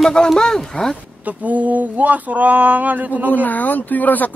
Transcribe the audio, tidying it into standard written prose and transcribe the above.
Makalah mangkat. Teu puguh ah sorangan itu. Puguh naon tuh urang.